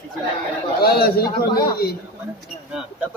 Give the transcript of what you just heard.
Alah, silikon lagi. Ha, tak apa.